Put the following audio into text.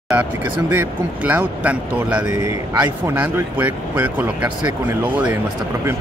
La aplicación de Epcom Cloud, tanto la de iPhone, Android, puede colocarse con el logo de nuestra propia